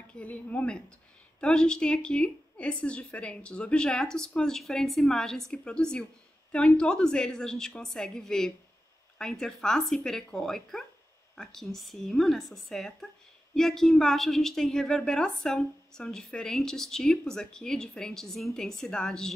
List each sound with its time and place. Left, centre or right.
0.1 s a woman's voice: centre